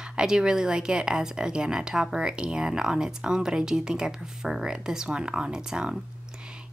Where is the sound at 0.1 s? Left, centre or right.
Centre.